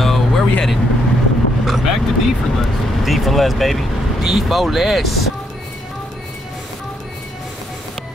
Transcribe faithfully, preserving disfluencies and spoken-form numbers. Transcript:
So where are we headed? Back to D for less. D for less, baby. D for less.